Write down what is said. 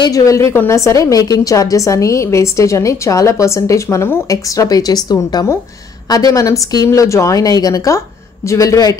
ఏ jewellery కొన్నా సరే making charges అని, వేస్టేజ్ అని చాలా పర్సంటేజ్ మనము ఎక్స్ట్రా పే చేస్తూ ఉంటాము. అదే మనం స్కీమ్లో జాయిన్ అయ్యి గనక జ్యువెలరీ.